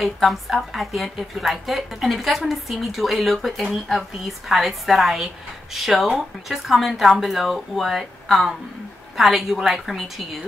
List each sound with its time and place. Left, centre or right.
0.0 s a woman's voice: centre